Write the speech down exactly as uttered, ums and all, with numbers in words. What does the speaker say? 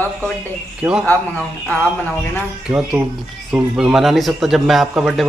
आपका बर्थडे। क्यों? आप मंगाओ, आप मनाओगे ना? क्यों, तू तुम मना नहीं सकता जब मैं आपका बर्थडे?